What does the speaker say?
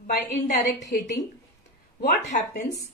By indirect heating, what happens?